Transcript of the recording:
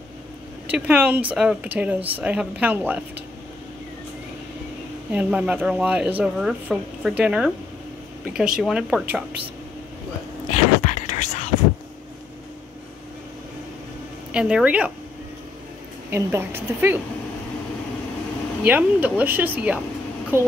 2 pounds of potatoes. I have a pound left. And my mother-in-law is over for dinner because she wanted pork chops. And invited herself. And there we go. And back to the food. Yum, delicious yum. Cool.